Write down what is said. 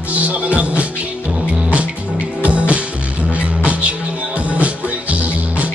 Summing up the people, checking out the race.